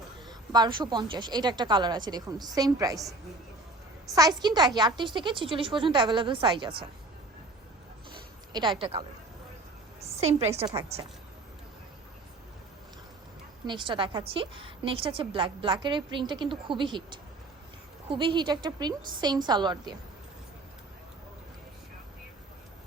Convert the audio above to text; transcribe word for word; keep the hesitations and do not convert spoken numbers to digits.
বারোশো পঞ্চাশ। এটা একটা কালার আছে দেখুন, same price. Size কিন্তু একই, আটত্রিশ থেকে ছেচল্লিশ পর্যন্ত অ্যাভেলেবেল সাইজ আছে। এটা একটা কালার, সেম প্রাইসটা থাকছে। নেক্সটটা দেখাচ্ছি। নেক্সট আছে ব্ল্যাক। ব্ল্যাকের এই প্রিন্টটা কিন্তু খুবই হিট, খুবই হিট একটা প্রিন্ট, সেম সালোয়ার দিয়ে।